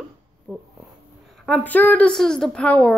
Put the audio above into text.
I'm sure this is the power.